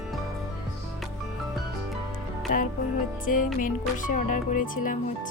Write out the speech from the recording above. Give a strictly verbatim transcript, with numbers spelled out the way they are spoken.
তারপর হচ্ছে মেন কোর্সে অর্ডার করেছিলাম হচ্ছে।